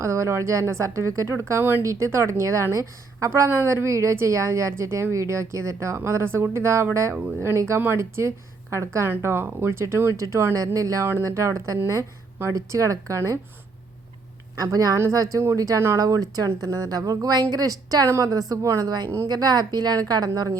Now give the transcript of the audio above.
അതുപോലെ ഓളെ ജനന സർട്ടിഫിക്കറ്റ് കൊടുക്കാൻ വേണ്ടിയിട്ട് തുടങ്ങിയതാണ്. അപ്പോഴാണ് ഒരു വീഡിയോ ചെയ്യാമെന്ന് വിചാരിച്ചിട്ട് ഞാൻ വീഡിയോ ആക്കിയത് കേട്ടോ. മദ്രസ കുട്ടി ഇതാ അവിടെ എണീക്കാൻ മടിച്ച് കിടക്കുകയാണ് കേട്ടോ. വിളിച്ചിട്ട് വിളിച്ചിട്ട് ഉണരുന്നില്ല. ഉണർന്നിട്ട് അവിടെ തന്നെ മടിച്ച് കിടക്കുകയാണ്. അപ്പോൾ ഞാനും സച്ചും കൂടിയിട്ടാണ് അവളെ വിളിച്ചുണർത്തുന്നത് കേട്ടോ. അപ്പോൾ അവൾക്ക് ഭയങ്കര ഇഷ്ടമാണ് മദ്രസ പോണത്. ഭയങ്കര ഹാപ്പിയിലാണ് കടന്നുറങ്ങി.